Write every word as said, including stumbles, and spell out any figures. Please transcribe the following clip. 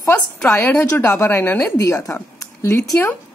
First triad है जो Dobereiner ने दिया था, लिथियम।